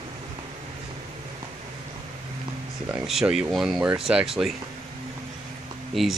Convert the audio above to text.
See if I can show you one where it's actually easy.